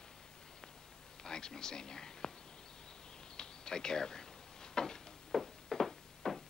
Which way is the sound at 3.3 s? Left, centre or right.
Left.